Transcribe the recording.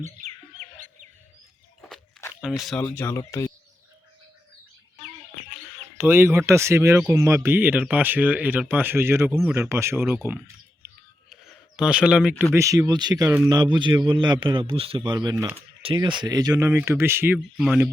আমি ঝালরটাই। তো এই ঘরটা সেম এরকম মাপি, এটার পাশে যেরকম ওটার পাশে ওরকম। তো আসলে আমি একটু বেশি বলছি, কারণ না বুঝে বললে আপনারা বুঝতে পারবেন না, ঠিক আছে? এই জন্য আমি একটু বেশি মানে।